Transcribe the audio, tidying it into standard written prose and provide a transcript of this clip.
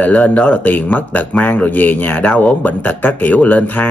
Lên đó là tiền mất tật mang, rồi về nhà đau ốm bệnh tật các kiểu, lên than.